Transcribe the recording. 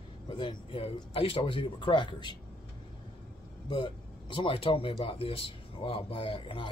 But then, you know, I used to always eat it with crackers. But somebody told me about this a while back, and I